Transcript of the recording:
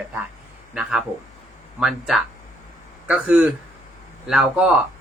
ได้นะครับผม มันจะ ก็คือ เราก็